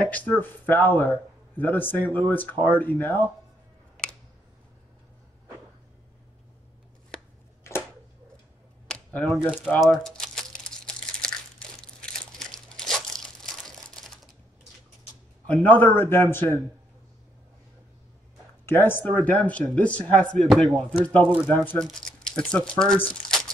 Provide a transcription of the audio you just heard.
Dexter Fowler. Is that a St. Louis card, Enel? Anyone guess Fowler? Another redemption. Guess the redemption. This has to be a big one. If there's double redemption, it's the first.